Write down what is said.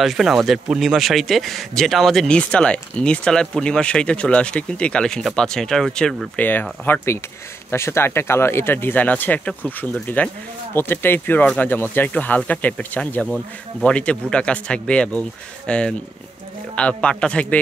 আসবেন আমাদের পূর্ণিমার শাড়িতে, যেটা আমাদের নিচতলায় পূর্ণিমার শাড়িতে চলে আসলে কিন্তু এই কালেকশনটা পাচ্ছেন। এটা হচ্ছে হট পিঙ্ক, তার সাথে একটা কালার, এটা ডিজাইন আছে একটা খুব সুন্দর ডিজাইন, প্রত্যেকটাই পিওর অর্গানজার মধ্যে। যারা একটু হালকা টাইপের চান, যেমন বডিতে বুটা কাজ থাকবে এবং পাটটা থাকবে।